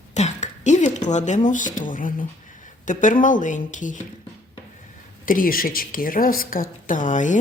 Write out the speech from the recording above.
Так, і відкладемо в сторону. Тепер маленький. Трішечки розкатаємо.